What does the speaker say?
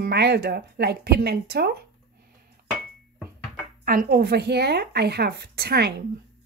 Milder, like pimento. And over here, I have thyme.